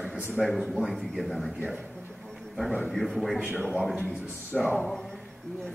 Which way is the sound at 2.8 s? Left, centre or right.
Centre.